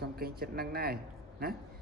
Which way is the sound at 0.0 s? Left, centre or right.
Right.